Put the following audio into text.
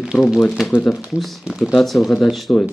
Пробовать какой-то вкус и пытаться угадать, что это.